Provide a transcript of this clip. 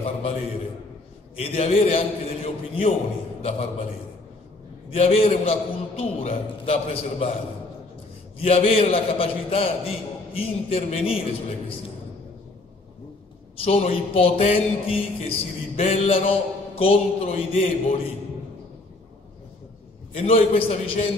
Far valere e di avere anche delle opinioni da far valere, di avere una cultura da preservare, di avere la capacità di intervenire sulle questioni. Sono i potenti che si ribellano contro i deboli. E noi questa vicenda